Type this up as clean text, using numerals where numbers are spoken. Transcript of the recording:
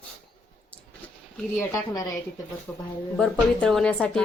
Urea टाकणार आहे तिथे बर्फ बाहेर. बर्फ वितळवण्यासाठी.